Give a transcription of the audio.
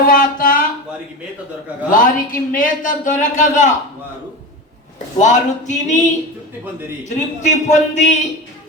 తర్వాత వారికి మేత దొరకగా వారికి మేత దొరకగా వారు వారు తిని తృప్తి పొందిరి. తృప్తి పొంది.